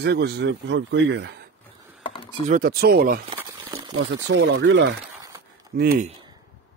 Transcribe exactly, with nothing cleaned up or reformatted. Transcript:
Segu, see sobib kõigile. Siis võtad soola, lased soolaga üle. Nii.